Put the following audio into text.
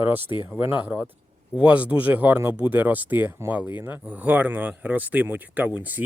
Рости виноград. У вас дуже гарно буде рости малина, гарно ростимуть кавунці.